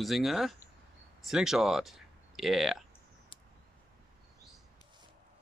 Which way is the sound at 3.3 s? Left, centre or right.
Left.